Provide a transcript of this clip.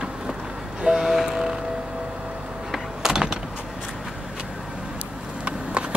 (no speech)